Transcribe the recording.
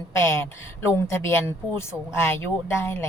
8 ลงทะเบียนผู้สูงอายุได้แ